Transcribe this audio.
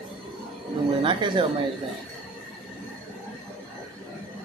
ડુંગળી નાખે છે મહેશભાઈ.